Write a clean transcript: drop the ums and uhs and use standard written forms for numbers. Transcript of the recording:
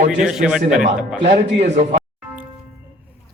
Video शेवटपर्यंत पहा. Clarity is of.